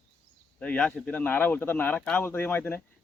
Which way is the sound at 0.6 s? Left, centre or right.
Centre.